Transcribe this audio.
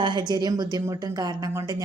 സാഹചര്യം ബുദ്ധിമുട്ടും കാരണം കൊണ്ട്.